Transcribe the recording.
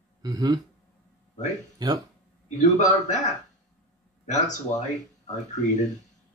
Mm-hmm. Right? Yep. You do about that. That's why I created